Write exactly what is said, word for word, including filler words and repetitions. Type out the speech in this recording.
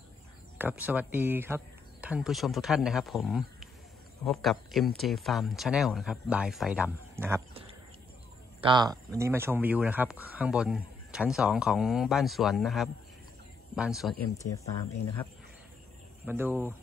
ครับสวัสดีครับท่านผู้ชมทุกท่านนะครับ ผม พบกับ เอ็ม เจ Farm Channel นะครับบายไฟดำนะครับ ก็วันนี้มาชมวิวนะครับ ข้างบนชั้นสองของบ้านสวนนะครับ บ้านสวน เอ็ม เจ Farm เองนะครับ มาดู